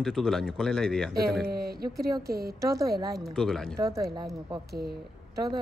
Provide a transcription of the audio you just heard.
Todo el año, ¿cuál es la idea de tener? Yo creo que todo el año. Todo el año. Todo el año, porque todo.